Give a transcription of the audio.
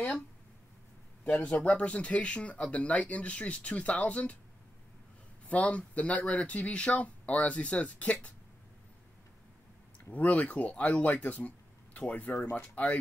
That is a representation of the Knight Industries 2000 from the Knight Rider TV show, or as he says, KITT. Really cool. I like this toy very much. I